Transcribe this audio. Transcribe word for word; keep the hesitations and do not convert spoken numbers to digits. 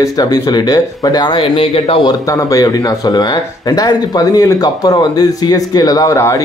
அப்படின்னு சொல்லிட்டு. பட் ஆனால் என்னைய கேட்டால் ஒர்த்தான பை அப்படின்னு நான் சொல்லுவேன். ரெண்டாயிரத்தி பதினேழுக்கு அப்புறம் வந்து சிஎஸ்கேல தான் அவர் ஆடி.